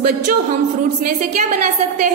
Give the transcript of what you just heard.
बच्चों, हम फ्रूट्स में से क्या बना सकते हैं?